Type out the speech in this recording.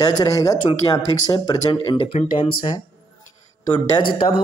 Does रहेगा, चूंकि यहाँ फिक्स है, present indefinite tense है, तो डज तब।